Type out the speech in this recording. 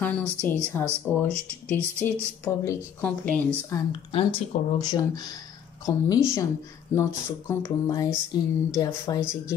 Kano State has urged the state's Public Complaints and Anti-Corruption Commission not to compromise in their fight against.